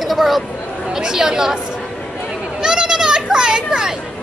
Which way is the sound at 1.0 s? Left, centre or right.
Centre.